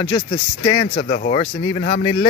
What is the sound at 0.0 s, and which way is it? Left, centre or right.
Speech, centre.